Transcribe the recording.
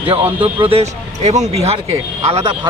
যে অন্ধ্রপ্রদেশ এবং বিহারকে আলাদা।